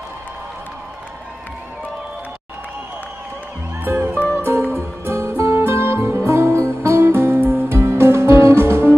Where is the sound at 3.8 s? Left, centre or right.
Right.